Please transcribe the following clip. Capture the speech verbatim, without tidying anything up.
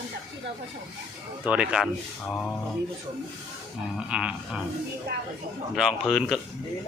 กับที่เราผสม ตัวเดียวกัน อ๋อ มีผสม อืมอืมอืม มีกาวผสม รองพื้นก็